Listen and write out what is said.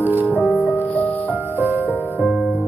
(no speech)